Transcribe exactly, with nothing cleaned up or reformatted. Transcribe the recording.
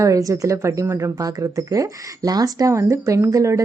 வெளிச்சத்தில் பட்டிமன்றம் பார்க்குறதுக்கு. லாஸ்ட்டாக வந்து பெண்களோட.